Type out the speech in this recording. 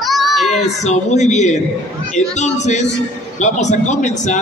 Eso, muy bien. Entonces, vamos a comenzar.